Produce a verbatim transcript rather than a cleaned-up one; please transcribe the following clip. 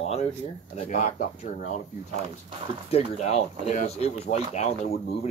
Out here, and I Yeah. backed up and turned around a few times to dig her down, and Yeah. it was it was right down that it wouldn't move.